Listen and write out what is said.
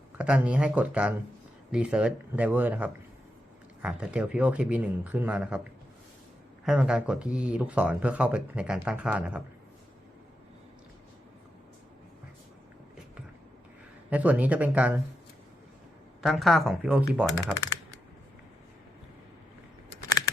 ขั้นตอนนี้ให้กดการ Research Driver นะครับ จะเจอ PO KB1 ขึ้นมานะครับ ให้ทำการกดที่ลูกศรเพื่อเข้าไปในการตั้งค่านะครับ ในส่วนนี้จะเป็นการตั้งค่าของ PO Keyboard นะครับ